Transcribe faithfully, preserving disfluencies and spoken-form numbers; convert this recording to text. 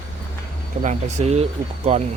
กำลังไปซื้ออุปกรณ์